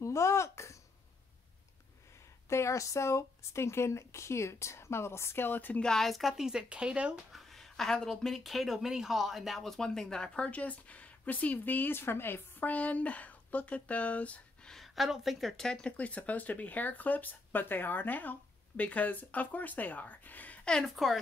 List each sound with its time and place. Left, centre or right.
0.0 s a sound: left
2.5 s speech: left
5.8 s speech: centre
7.3 s speech: centre; by 14.7 s left
14.7 s speech: centre; by 20.6 s left
20.9 s speech: centre